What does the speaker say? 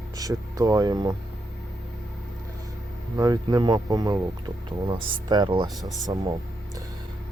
Читаємо. Навіть нема помилок, тобто вона стерлася сама.